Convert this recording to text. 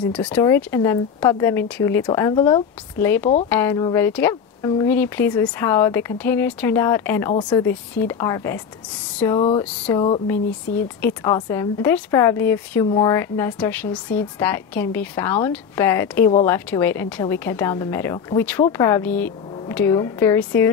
Into storage and then pop them into little envelopes, label, and we're ready to go. I'm really pleased with how the containers turned out and also the seed harvest. So many seeds. It's awesome. There's probably a few more nasturtium seeds that can be found, but it will have to wait until we cut down the meadow, which we'll probably do very soon.